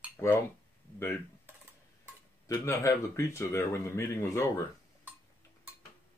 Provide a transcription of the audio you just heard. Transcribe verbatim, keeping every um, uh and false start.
Well, they did not have the pizza there when the meeting was over.